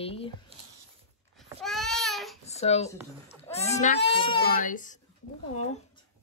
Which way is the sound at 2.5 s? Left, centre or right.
Centre.